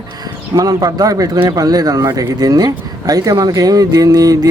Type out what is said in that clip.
మనం పద్దాక పెట్టుకునే పని లేదనమాట దీన్ని. అయితే మనకేమి దీన్ని.